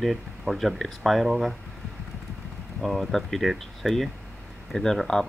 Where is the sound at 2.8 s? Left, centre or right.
Centre.